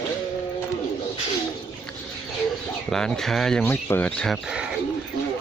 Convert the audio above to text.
ร้านค้ายังไม่เปิดครับ